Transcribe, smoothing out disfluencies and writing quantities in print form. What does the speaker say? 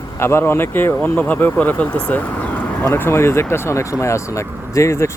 আবার অনেকে অন্যভাবেও করে ফেলতেছে, অনেক সময় রিজেক্ট আসে, অনেক সময় আসে না। যে রিজেকশন।